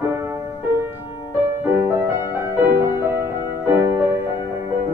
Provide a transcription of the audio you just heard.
(no speech)